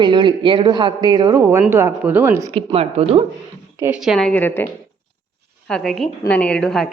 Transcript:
ಬೆಳ್ಳುಳ್ಳಿ ಎರಡು ಹಾಕದೇ ಇರೋರು ಒಂದು ಹಾಕ್ಬೋದು, ಒಂದು ಸ್ಕಿಪ್ ಮಾಡ್ಬೋದು, ಟೇಸ್ಟ್ ಚೆನ್ನಾಗಿರುತ್ತೆ. ಹಾಗಾಗಿ ನಾನು ಎರಡು ಹಾಕಿ.